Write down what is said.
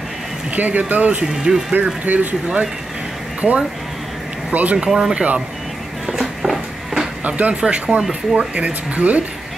If you can't get those, you can do bigger potatoes if you like. Corn, frozen corn on the cob. I've done fresh corn before and it's good.